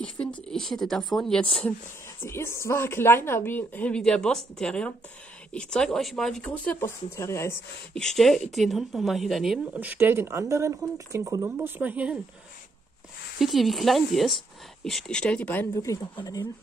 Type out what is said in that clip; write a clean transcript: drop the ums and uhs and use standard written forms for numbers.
Ich finde, ich hätte davon jetzt, sie ist zwar kleiner wie der Boston Terrier. Ich zeige euch mal, wie groß der Boston Terrier ist. Ich stelle den Hund nochmal hier daneben und stelle den anderen Hund, den Kolumbus, mal hier hin. Seht ihr, wie klein die ist? Ich stelle die beiden wirklich nochmal daneben.